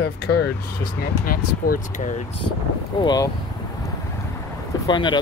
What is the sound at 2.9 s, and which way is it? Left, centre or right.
Speech, centre.